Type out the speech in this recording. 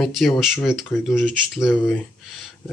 Миттєво, швидко і дуже чутливий.